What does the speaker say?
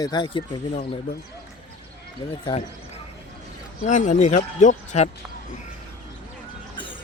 ถ่ายคลิปให้พี่น้องได้เบิ่ง บรรยากาศ งานอันนี้ครับ ยกฉัตร